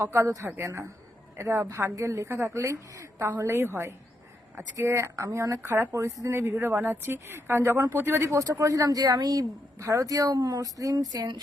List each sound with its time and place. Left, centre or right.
0.0 s a woman's voice: right
8.6 s a woman's voice: right
9.7 s speech: right